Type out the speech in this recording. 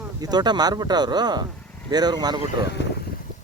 ಈ ತೋಟ ಮಾರ್ಬಿಟ್ರ ಅವರು, ಬೇರೆಯವ್ರಿಗೆ ಮಾರ್ಬಿಟ್ರು.